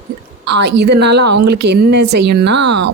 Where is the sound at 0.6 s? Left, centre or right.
Right.